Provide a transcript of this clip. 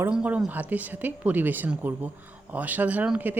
গরম গরম ভাতের সাথে পরিবেশন করব। অসাধারণ খেতে।